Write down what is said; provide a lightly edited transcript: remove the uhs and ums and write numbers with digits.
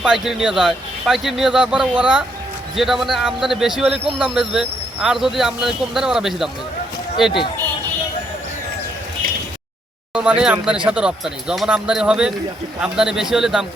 পাইকারি নিয়ে যায়, পাইকারি নিয়ে যাওয়ার পরে ওরা যেটা মানে আমদানি বেশি হলে কম দাম বেচবে, আর যদি আমদানি কম দামে ওরা বেশি দাম বেচবে। এটাই মানে আমদানির সাথে রপ্তানি। যখন আমদানি হবে, আমদানি বেশি হলে দাম।